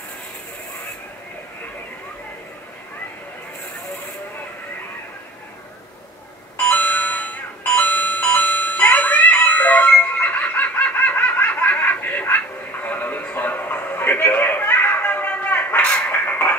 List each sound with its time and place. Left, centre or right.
6.7 s music: left
10.8 s snicker: left
12.8 s a sound: left